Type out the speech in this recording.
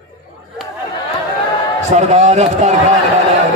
Sardar Akhtar Khan.